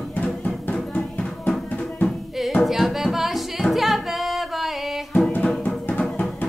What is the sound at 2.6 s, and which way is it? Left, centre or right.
Music, centre.